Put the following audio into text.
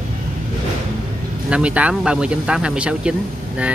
58 30.8 26 9.